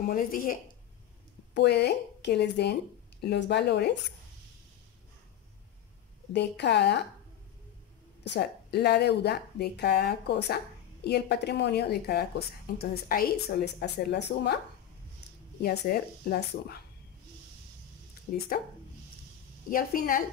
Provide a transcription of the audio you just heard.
Como les dije, puede que les den los valores de cada, o sea, la deuda de cada cosa y el patrimonio de cada cosa. Entonces ahí solo es hacer la suma y hacer la suma. ¿Listo? Y al final